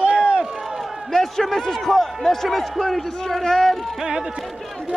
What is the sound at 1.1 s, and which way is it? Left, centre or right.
A man's voice, centre.